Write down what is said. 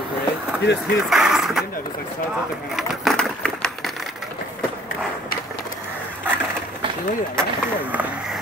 He just the end of it, just like slides up there kind of. See, look at that right there, man.